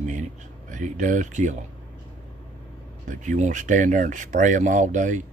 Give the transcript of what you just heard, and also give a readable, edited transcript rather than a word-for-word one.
Minutes, but it does kill them. But you want to stand there and spray them all day?